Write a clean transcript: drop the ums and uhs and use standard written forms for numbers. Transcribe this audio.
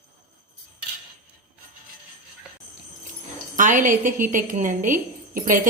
Oil అయితే heat ఎక్కిందండి. ఇప్పుడైతే